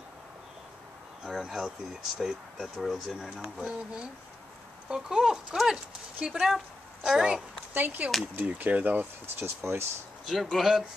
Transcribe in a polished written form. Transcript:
Our unhealthy state that the world's in right now. But Well, cool. Good. Keep it up. All right. Thank you. Do you care though if it's just voice? Sure, go ahead.